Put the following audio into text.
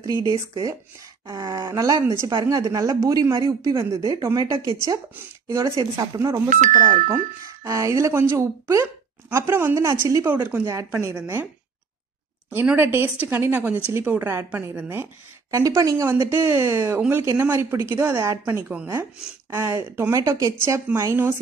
3 டேஸ்க்கு. நல்லா இருந்துச்சு பாருங்கள். அது நல்லா பூரி மாதிரி உப்பி வந்தது. டொமேட்டோ கெச்சப் இதோட சேர்த்து சாப்பிட்டோம்னா ரொம்ப சூப்பராக இருக்கும். இதில் கொஞ்சம் உப்பு, அப்புறம் வந்து நான் சில்லி பவுடர் கொஞ்சம் ஆட் பண்ணியிருந்தேன். என்னோடய டேஸ்ட்டுக்காண்டி நான் கொஞ்சம் chilli powder add பண்ணியிருந்தேன். கண்டிப்பாக நீங்கள் வந்துட்டு உங்களுக்கு என்ன மாதிரி பிடிக்குதோ அதை ஆட் பண்ணிக்கோங்க. Tomato ketchup, மைனோஸ்.